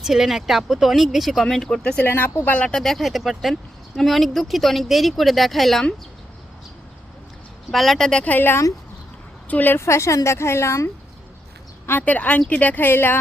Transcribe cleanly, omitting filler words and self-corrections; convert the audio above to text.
ছিলেন একটা আপু, তো অনেক বেশি কমেন্ট করতেছিলেন, আপু বালাটা দেখাইতে পারতেন। আমি অনেক দুঃখিত, অনেক দেরি করে দেখাইলাম। বালাটা দেখাইলাম, চুলের ফ্যাশন দেখাইলাম, হাতের আংটি দেখাইলাম।